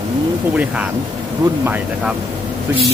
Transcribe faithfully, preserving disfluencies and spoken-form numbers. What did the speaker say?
ผู้บริหารรุ่นใหม่นะครับ ซึ่ง